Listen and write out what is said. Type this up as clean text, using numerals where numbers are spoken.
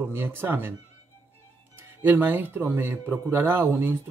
Mi examen. El maestro me procurará un